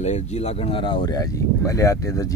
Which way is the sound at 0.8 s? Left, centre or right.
Left.